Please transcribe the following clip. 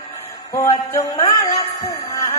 โปรดจงมารักษา